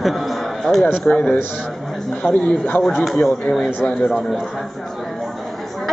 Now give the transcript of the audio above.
I already asked Gray this. How would you feel if aliens landed on Earth?